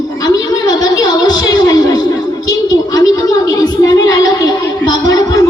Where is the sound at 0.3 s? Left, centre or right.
Centre.